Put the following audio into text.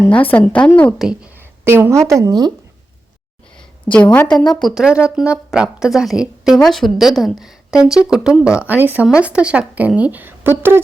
त्यांना संतान नव्हते. तेव्हा जेव्हा त्यांना पुत्ररत्न प्राप्त झाले तेव्हा शुद्धोधन, त्यांचे कुटुंब आणि समस्त शाक्यांनी पुत्र.